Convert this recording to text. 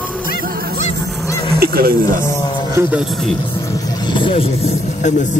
I kolejny raz. Półbeczki. Przerzut MSI.